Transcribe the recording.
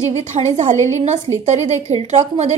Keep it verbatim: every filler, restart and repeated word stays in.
जीवितहानी झालेली नसली तरी देखील ट्रकमध्ये.